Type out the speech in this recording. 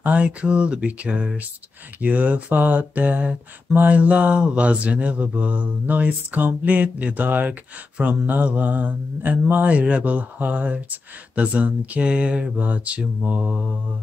I could be cursed. You thought that my love was renewable. No, it's completely dark from now on, and my rebel heart doesn't care about you more.